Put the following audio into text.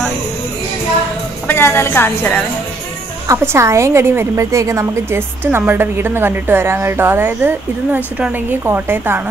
അപ്പം ഞാൻ എന്തായാലും കാണിച്ചു തരാമേ. അപ്പോൾ ചായയും കടിയും വരുമ്പോഴത്തേക്ക് നമുക്ക് ജസ്റ്റ് നമ്മളുടെ വീടൊന്ന് കണ്ടിട്ട് വരാം കേട്ടോ. അതായത് ഇതെന്ന് വെച്ചിട്ടുണ്ടെങ്കിൽ കോട്ടയത്താണ്.